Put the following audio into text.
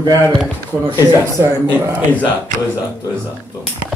Coniugare conoscenza e morale. Esatto.